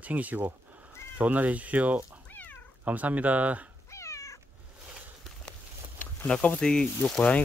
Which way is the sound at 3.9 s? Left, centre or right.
Centre.